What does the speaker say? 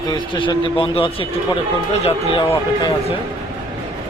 তো স্টেশনটি বন্ধ আছে, একটু পরে খুলবে, যাত্রীরাও অপেক্ষায় আছে।